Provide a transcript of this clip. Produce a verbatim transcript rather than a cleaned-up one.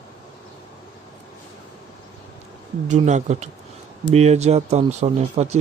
જુનાગઢ બે હજાર ત્રણસો ને પચીસ.